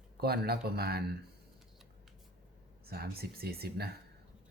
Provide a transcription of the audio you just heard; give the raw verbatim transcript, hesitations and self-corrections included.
ก้อนละประมาณ สามสิบสี่สิบ นะ